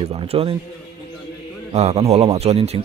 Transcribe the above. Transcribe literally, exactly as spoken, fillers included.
Wang chuanin ah kan haw lamah chuanin thing.